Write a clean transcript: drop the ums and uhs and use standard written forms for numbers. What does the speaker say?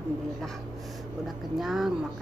Alhamdulillah udah kenyang makan.